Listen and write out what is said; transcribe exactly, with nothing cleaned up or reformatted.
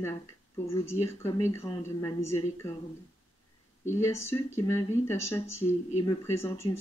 Pour vous dire comme est grande ma miséricorde. Il y a ceux qui m'invitent à châtier et me présentent une.